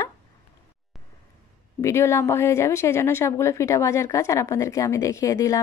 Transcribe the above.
Video লম্বা হয়ে যাবে, সেই জন্য সবগুলো পিঠা ভাজার কাজ আর আপনাদেরকে আমি দেখিয়ে দিলাম।